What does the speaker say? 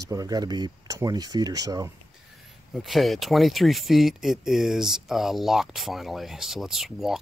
But I've got to be 20 feet or so. Okay, at 23 feet, it is locked finally. So let's walk.